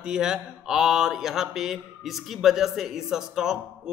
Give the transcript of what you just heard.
है और यहाँ पे इसकी वजह से इस स्टॉक को।